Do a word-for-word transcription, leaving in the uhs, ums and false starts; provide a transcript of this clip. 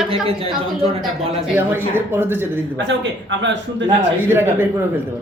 থেকে যায় যন্ত্রণাটা বলা যায়। আমার ঈদের পরে তো যেতে দিতে পারতাম। আচ্ছা ওকে, আমরা শুনতে না, চাচ্ছি। ঈদের আগে বের করে ফেলতে পারতাম।